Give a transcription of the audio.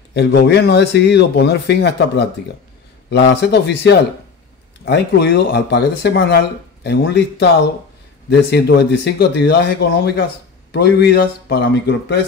El gobierno ha decidido poner fin a esta práctica. La Gaceta Oficial ha incluido al paquete semanal en un listado de 125 actividades económicas prohibidas para microempresas.